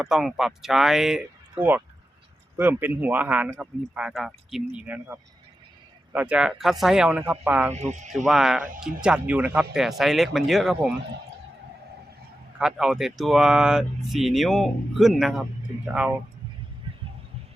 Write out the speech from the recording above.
ต้องปรับใช้พวก เพิ่มเป็นหัวอาหารนะครับนี่ปลาก็กินอีกแล้วนะครับ เราจะคัดไซส์เอานะครับปลาถือว่ากินจัดอยู่นะครับ แต่ไซส์เล็กมันเยอะครับผม คัดเอาแต่ตัว4 นิ้วขึ้นนะครับ ถึงจะเอา